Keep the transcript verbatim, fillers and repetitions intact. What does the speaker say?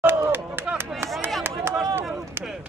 To czas, poczekamy się jeszcze koszty na wódce.